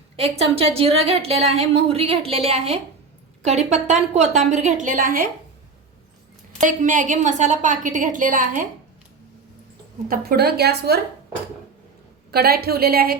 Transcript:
एक चमचा जिरं घेतलेला आहे, मोहरी घेतलेली आहे, कढीपत्ता आणि कोथिंबीर घेतलेला आहे, एक मॅगी मसाला पाकिट घेतलेला आहे. आता पुढं गॅसवर कढाई ठेवलेली आहे.